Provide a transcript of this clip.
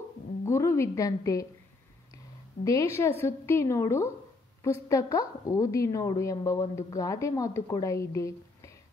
ಗುರುವಿದ್ದಂತೆ. ದೇಶ ಸುತ್ತಿ ನೋಡು, ಪುಸ್ತಕ ಓದಿ ನೋಡು ಎಂಬ ಒಂದು ಗಾದೆ ಮಾತು ಕೂಡ ಇದೆ.